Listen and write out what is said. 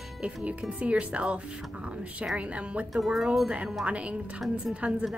If you can see yourself sharing them with the world and wanting tons and tons of